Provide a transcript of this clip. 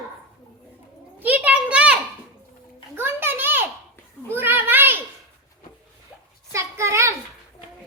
கீட்டங்கர், குண்டு நீர், குறவை, சக்கரம்.